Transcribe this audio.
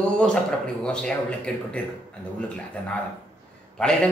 சந்தோஷப்படக்கூடிய ஓசையாக உள்ளே கேட்டுக்கிட்டே இருக்கும் அந்த உள்ளுக்குள்ள அந்த நாதம். பல இடங்கள்.